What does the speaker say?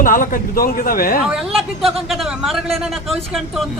ನಾಲ್ಕೈದು ಬಿದ್ದೋಂಗಿದಾವೆ. ಅವೆಲ್ಲ ಬಿದ್ದೋಗಂಗದಾವೆ ಮರಗಳೇನ ಕೌಸ್ಕೊಂತು ಅಂತ.